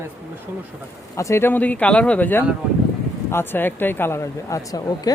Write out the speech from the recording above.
1600 টাকা। আচ্ছা, এটার মধ্যে কি কালার হবে ভাইজান? আচ্ছা, একটাই কালার আসবে। আচ্ছা, ওকে।